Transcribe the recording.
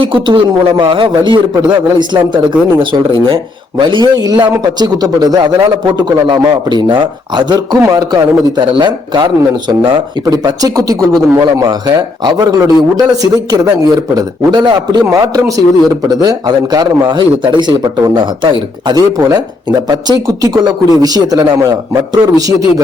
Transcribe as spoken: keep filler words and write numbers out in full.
குத்துவதன் மூலமாக வலி ஏற்படுது, அதனால இஸ்லாம் தடுக்குதுன்னு நீங்க சொல்றீங்க. வலியே இல்லாம பச்சை குத்தப்படுது, அதனால போட்டுக்கொள்ளலாமா அப்படின்னா அதற்கும் மார்க்கம் அனுமதி தரல. காரணம் என்னன்னு சொன்னா, இப்படி பச்சை குத்தி கொள்வதன் மூலமாக அவர்களுடைய உடலை சிதைக்கிறது அங்கு ஏற்படுது, உடலை அப்படியே மாற்றம் செய்வது ஏற்படுது. அதன் காரணமாக இது தடை செய்யப்பட்ட ஒன்றாகத்தான் இருக்கு. அதே போல இந்த பச்சை குத்தி கொள்ளக்கூடிய விஷயத்துல நாம மற்றொரு விஷயத்தையும்.